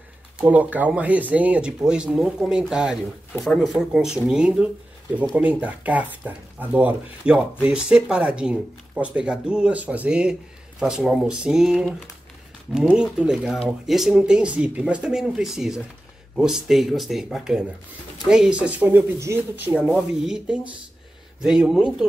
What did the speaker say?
Colocar uma resenha depois no comentário. Conforme eu for consumindo, eu vou comentar. Kafta, adoro. E ó, veio separadinho. Posso pegar duas, fazer, faço um almocinho. Muito legal. Esse não tem zip, mas também não precisa. Gostei, gostei, bacana. É isso, esse foi meu pedido, tinha 9 itens. Veio muito